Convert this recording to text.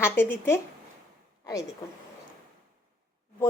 হাতে দিতে। আর এই দেখুন।